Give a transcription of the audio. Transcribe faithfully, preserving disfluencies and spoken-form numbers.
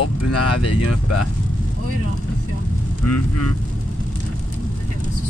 Den här videon uppe. Oj då, usch ja. Mhm. Inte heller så.